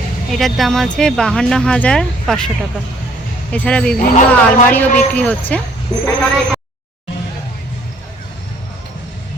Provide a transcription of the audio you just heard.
এটার দাম আছে 52,500 টাকা। এছাড়া বিভিন্ন আলমারিও বিক্রি হচ্ছে।